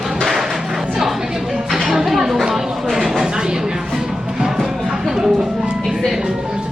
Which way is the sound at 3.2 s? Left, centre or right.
Right.